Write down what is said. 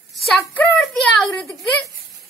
சக்கரவர்த்தி ஆகுறதுக்கு.